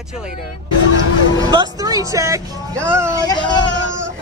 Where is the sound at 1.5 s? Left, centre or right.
Centre.